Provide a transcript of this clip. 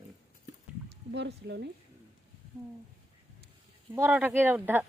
বড় ছিল না? বড়টা কি?